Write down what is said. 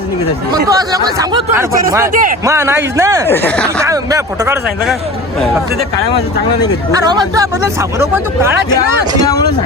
मग तू असं नको सांगू, तू विचारच नाही ते. मा नाहीच ना. मी काय मी फोटो काढ सांगितलं का? फक्त ते काळ्या माझं चांगलं नाही. अरे बाबा, तुझ्याबद्दल सांगू नको, तू काळाच आहे ना. त्यामुळे.